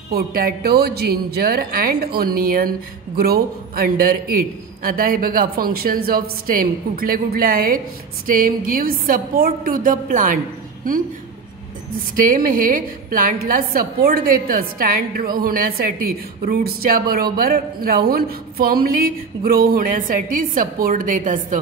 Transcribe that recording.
Potato, ginger and onion grow under it. आता हे बघा, functions of stem कुठले कुठले आहेत? Stem give support to the plant. Stem hey प्लांटला support देतं stand होण्यासाठी, रूट्सच्या बरोबर राहून फर्मली ग्रो होण्यासाठी सपोर्ट देत असतं.